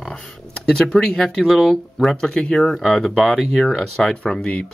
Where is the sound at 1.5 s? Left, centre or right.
Centre.